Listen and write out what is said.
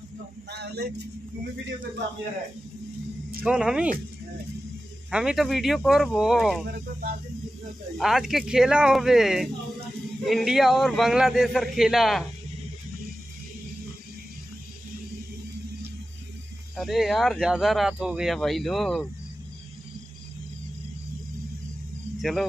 कौन हमी तो वीडियो करबो। आज के खेला होबे इंडिया और बांग्लादेश और खेला। अरे यार ज्यादा रात हो गया भाई लोग, चलो।